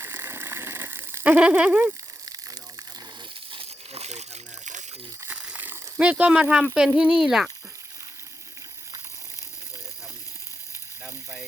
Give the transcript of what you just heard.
มาลองทำดูไม่เคยทำนาสักที นี่ก็มาทำเป็นที่นี่แหละ กว่าจะทำดำไป